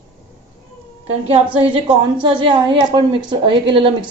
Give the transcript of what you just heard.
कारण की आपचं हे जे कॉर्नचं जे आहे आपण मिक्स हे केलेलं मिक्स.